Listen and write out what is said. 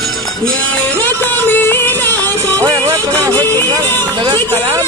Y ahora camina, Oye, Roberto, ven a fuerte, me da.